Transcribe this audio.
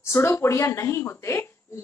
Pseudopodia नहीं होते।